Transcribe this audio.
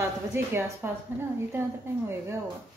7 बजे के आसपास है ना, इतना तो टाइम हो गया होगा।